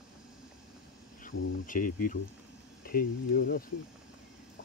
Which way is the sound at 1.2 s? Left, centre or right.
Centre.